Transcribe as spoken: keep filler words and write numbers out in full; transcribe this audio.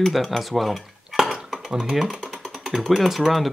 Do that as well. On here, it wiggles around a